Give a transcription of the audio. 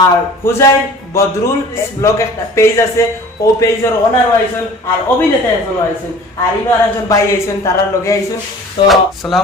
আর Huzair Badrul blog একটা page আছে, ও পেজের ওনারও আইছেন আর অভিনেতা একজন আইছেন, আর ইনো আর একজন ভাই আইছেন, তারার লগে আইছেন। তো আসসালামু।